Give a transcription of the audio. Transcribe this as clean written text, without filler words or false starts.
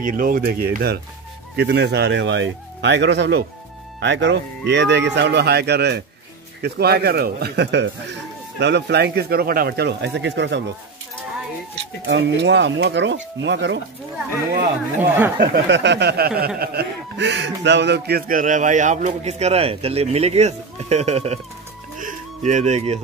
ये लोग देखिए इधर कितने सारे हैं भाई। हाय करो सब लोग, हाय करो। ये देखिए सब लोग हाय कर रहे हैं। किसको हाय कर रहे हो? सब लोग फ्लाइंग किस करो फटाफट, चलो ऐसे किस करो सब लोग। मुआ मुआ करो, मुआ करो, मुआ मुआ। सब लोग किस कर रहे हैं भाई, आप लोग को किस कर रहे हैं? चलिए मिले किस। ये देखिए।